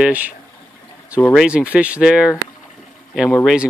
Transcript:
Fish. So we're raising fish there, and we're raising